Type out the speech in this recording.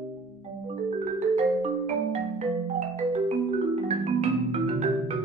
(no speech)